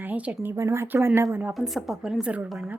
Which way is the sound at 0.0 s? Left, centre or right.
Right.